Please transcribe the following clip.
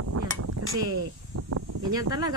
Yan. Kasi, ganyan talaga.